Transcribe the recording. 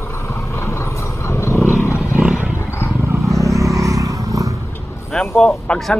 Ayan po, pag